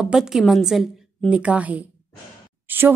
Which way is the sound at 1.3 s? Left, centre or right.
Centre.